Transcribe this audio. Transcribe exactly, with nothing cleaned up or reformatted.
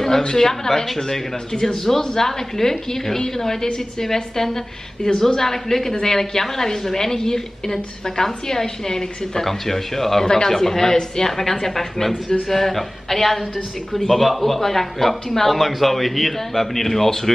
Het is ook zo jammer dat wij bedje liggen en Het is hier zo zalig leuk hier, Ja. hier in de Holiday Suites in Westende. Het is hier zo zalig leuk en het is eigenlijk jammer dat we hier zo weinig hier in het vakantiehuisje eigenlijk zitten. Vakantiehuisje, ja, Een vakantiehuis, ja, vakantieappartement. Dus, uh, Ja. Allee, ja, dus, dus ik wil hier Maar wa- ook wel graag ja, optimaal ondanks dat we hier, we hebben hier nu al serieus.